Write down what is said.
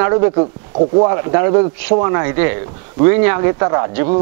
なるべくここはなるべく競わないで上に上げたら自分。